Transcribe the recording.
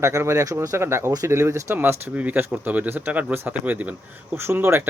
ঢাকার বাইরে 150 টাকা। অবশ্যই ডেলিভারি চার্জটা মাস্ট বি বিকাশ করতে হবে। ড্রেসের টাকা ড্রেস হাতে পেয়ে দিবেন। খুব সুন্দর একটা।